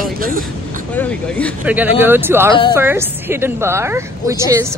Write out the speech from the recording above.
Where are we going? We're gonna go to our first hidden bar, which is